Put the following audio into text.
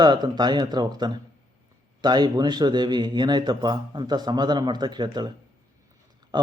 ತನ್ನ ತಾಯಿ ಹತ್ರ ಹೋಗ್ತಾನೆ. ತಾಯಿ ಭುವನೇಶ್ವರಿ ದೇವಿ ಏನಾಯ್ತಪ್ಪ ಅಂತ ಸಮಾಧಾನ ಮಾಡ್ತಾ ಕೇಳ್ತಾಳೆ.